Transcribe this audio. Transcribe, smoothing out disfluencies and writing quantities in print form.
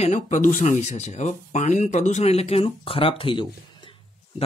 એનું પ્રદૂષણ વિશે છે. હવે પાણીનું પ્રદૂષણ એટલે કે એનું ખરાબ થઈ જવું.